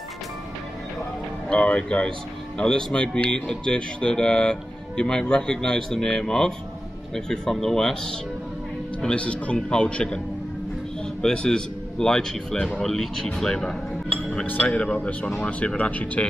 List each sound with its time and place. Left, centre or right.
1.5 s speech: centre
11.2 s speech: centre